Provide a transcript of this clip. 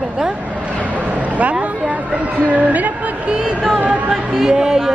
¿Verdad? Vamos. Gracias, thank you. Mira poquito, poquito. Yeah.